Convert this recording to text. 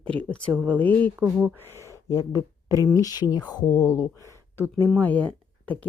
Оцього великого, якби, приміщення холу. Тут немає таких.